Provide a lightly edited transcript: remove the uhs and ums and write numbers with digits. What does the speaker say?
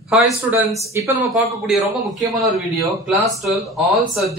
Hi students, இப்போ நம்ம பார்க்கக்கூடிய ரொம்ப முக்கியமான ஒரு video class 12 all subject.